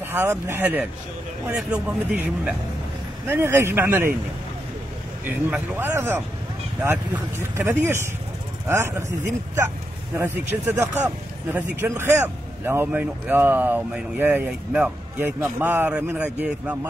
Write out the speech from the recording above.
Lḥaram d lḥalal. Walakin uma ma d-ijemmeɛ. Mani ɣa yejmeɛ manayenni? Ijemmeɛ lwarata. Lakin xas yeqqim ad yecc. Niɣ xas imetteɛ. Niɣ xas yegg ca n ṣṣadaqa. Niɣ xas yegg ca n lxir. La uma-inu, ya uma-inu, ya aytma, ya aytma, marra min ɣa yegg ya aytma.